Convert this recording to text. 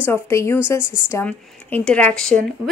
Of the user system interaction.